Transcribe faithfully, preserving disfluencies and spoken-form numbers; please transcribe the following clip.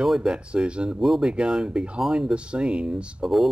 Enjoyed that, Susan. We'll be going behind the scenes of all